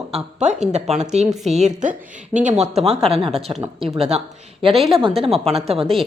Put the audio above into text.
அப்போ இந்த பணத்தையும் சேர்த்து நீங்கள் மொத்தமாக கடன் அடைச்சிடணும். இவ்வளோ தான். இடையில வந்து நம்ம பணத்தை வந்து